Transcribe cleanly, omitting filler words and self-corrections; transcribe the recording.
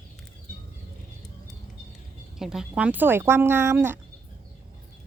เห็นปะความสวยความงามน่ะ